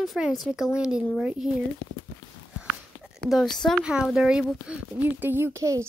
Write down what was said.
And France make a landing right here. Though somehow they're able, the UK is